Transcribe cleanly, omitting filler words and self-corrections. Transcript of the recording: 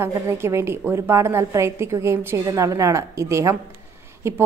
സംഘടനയ്ക്ക് വേണ്ടി ഒരുപാട് നാൾ പ്രയത്നിക്കുകയും ചെയ്ത നടനാണ് ഇദ്ദേഹം. ഇപ്പോൾ.